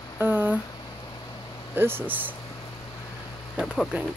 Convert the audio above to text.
This is her poking.